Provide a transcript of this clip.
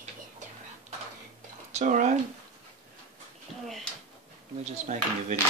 It's alright. We're just making a video.